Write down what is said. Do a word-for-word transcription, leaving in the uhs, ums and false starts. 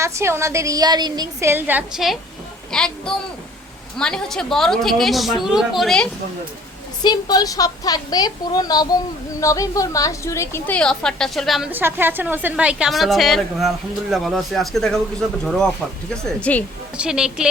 আছে ওনাদের year ending sell যাচ্ছে একদম, মানে হচ্ছে বড় থেকে শুরু করে সিম্পল সব থাকবে। পুরো নবম নভেম্বর মাস জুড়ে কিন্তু এই অফারটা চলবে। আমাদের সাথে আছেন হোসেন ভাই, কেমন আছেন? আসসালামু আলাইকুম। হ্যাঁ, আলহামদুলিল্লাহ ভালো আছি। আজকে দেখাবো কিছু ঝড়ো অফার, ঠিক আছে? জি, হচ্ছে নেকলেস।